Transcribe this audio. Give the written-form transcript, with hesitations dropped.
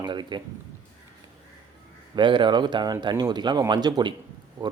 அதுக்கு வேகிற அளவுக்கு தேவையான தண்ணி ஊற்றிக்கலாம். இப்போ மஞ்சள் பொடி ஒரு